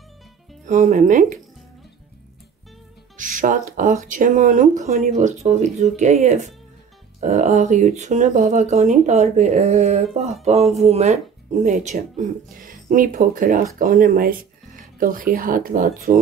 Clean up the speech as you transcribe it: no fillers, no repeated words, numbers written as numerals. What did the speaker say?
Համեմ ենք։ Շատ աղ չեմ անում, քանի որ ծովի ձուկ է և աղիությունը բավականին պահպանվում է մեջը։ Մի փոքր աղ կանեմ այս գլխի հատվածում։